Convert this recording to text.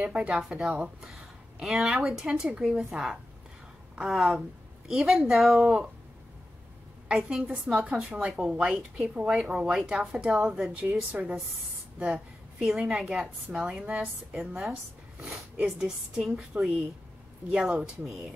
By daffodil, and I would tend to agree with that. Even though I think the smell comes from like a white Paperwhite or a white daffodil, the juice or the feeling I get smelling this in this is distinctly yellow to me.